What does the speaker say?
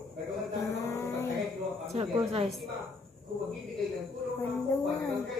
Bye. Sa ko size. 1.